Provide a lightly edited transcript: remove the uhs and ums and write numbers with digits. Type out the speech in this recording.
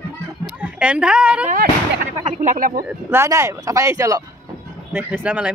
এন্ধাৰ। খালি খোলা খোলা মুখ। নাই নাই, চাফাই আহিছে অলপ। দে, বেচেৰা মালাই।